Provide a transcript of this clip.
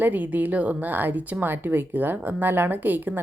രീതിയിൽ ഒന്ന് അരിച്ച് മാറ്റി വയ്ക്കുക. എന്നാലാണ് കേക്ക്.